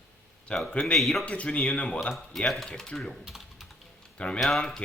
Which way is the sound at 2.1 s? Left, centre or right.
Centre.